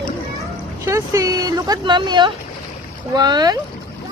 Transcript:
Chelsea, look at mommy, oh. One.